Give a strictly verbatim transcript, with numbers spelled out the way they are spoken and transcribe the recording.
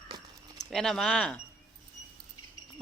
வேணாமா?